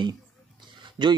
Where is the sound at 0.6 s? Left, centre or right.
Right.